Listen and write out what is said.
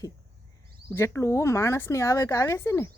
જેટલું માણસની આવક આવે છે ને.